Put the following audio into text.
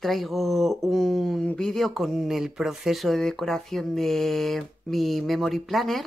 Traigo un vídeo con el proceso de decoración de mi Memory Planner.